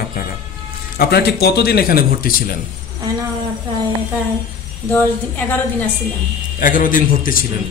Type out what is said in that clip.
আপনারা ঠিক কতদিন এখানে ভর্তি ছিলেন? আমরা প্রায় 10 দিন 11 দিন আসছিলাম। 11 দিন ভর্তি ছিলেন।